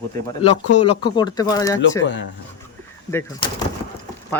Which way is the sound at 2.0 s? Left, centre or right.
Left.